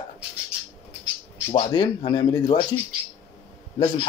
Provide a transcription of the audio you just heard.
وبعدين هنعمل إيه دلوقتي؟ لازم.